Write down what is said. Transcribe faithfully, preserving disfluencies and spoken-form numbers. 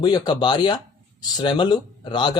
యొక్క భార్య, శ్రమలు, రాగ.